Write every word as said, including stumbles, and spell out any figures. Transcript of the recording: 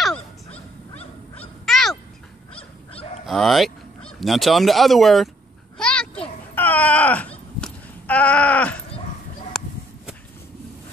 Out. Out. All right. Now tell him the other word. Pocket. Ah! Ah!